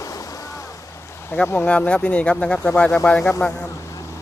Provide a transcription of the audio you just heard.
นะครับม่วงงามนะครับที่นี่ครับนะครับสบายสบายนะครับมาครับ